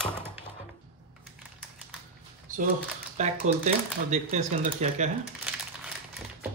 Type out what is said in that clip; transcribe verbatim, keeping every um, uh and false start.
सो, pack खोलते हैं और देखते हैं इसके अंदर क्या क्या है।